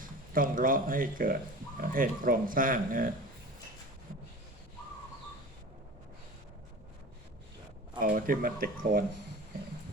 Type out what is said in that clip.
ต้องเลาะให้เกิดเห็นโครงสร้างนะ เอาที่มันติดโคน